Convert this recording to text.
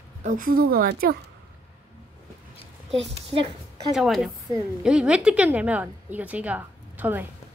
구도가 맞죠? 네, 시작하겠습니다. 잠깐만요. 여기 왜 뜯겼냐면 이거 제가 전에.